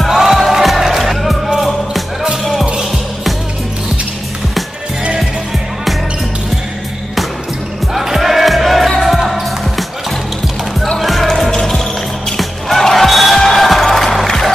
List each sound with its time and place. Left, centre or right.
0.1 s music: centre
2.5 s music: right
7.9 s music: centre
11.0 s music: centre
12.4 s basketball bounce: centre